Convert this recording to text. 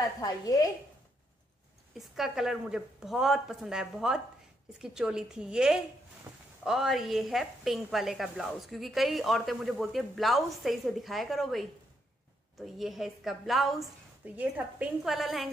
था ये, इसका कलर मुझे बहुत पसंद आया, बहुत। इसकी चोली थी ये, और ये है पिंक वाले का ब्लाउज, क्योंकि कई औरतें मुझे बोलती है ब्लाउज सही से दिखाया करो भाई, तो ये है इसका ब्लाउज। तो ये था पिंक वाला लहंगा।